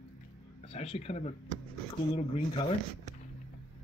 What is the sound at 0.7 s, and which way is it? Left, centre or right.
Speech, centre.